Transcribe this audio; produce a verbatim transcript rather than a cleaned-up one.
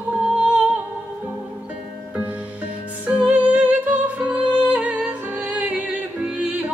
Se t'offese il mio.